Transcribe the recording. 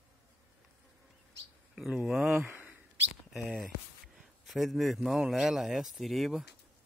Luan, foi do meu irmão Lela, Elcio Tiriba.